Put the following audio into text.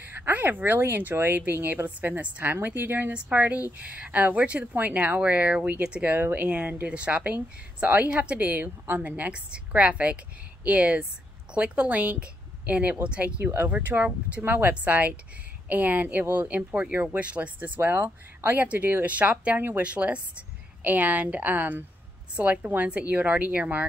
I have really enjoyed being able to spend this time with you during this party. We're to the point now where we get to go and do the shopping. So all you have to do on the next graphic is click the link and it will take you over to my website, and it will import your wish list as well. All you have to do is shop down your wish list and select the ones that you had already earmarked.